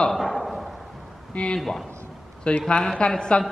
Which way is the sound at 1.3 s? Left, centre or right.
Left.